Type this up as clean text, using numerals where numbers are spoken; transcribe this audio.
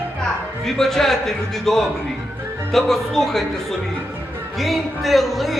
Вибачайте, люди добрі, та послухайте совіт. Киньте.